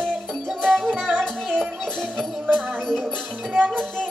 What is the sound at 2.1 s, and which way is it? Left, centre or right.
Music, right.